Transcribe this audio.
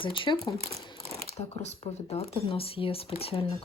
За чеком так розповідати. В нас є спеціальна.